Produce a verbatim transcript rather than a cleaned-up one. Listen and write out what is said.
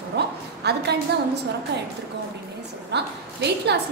போகிறோம். அதுக்காண்டி தான் வந்து சுரக்காய் எடுத்திருக்கோம் அப்படின்னே சொல்லலாம். Weight loss.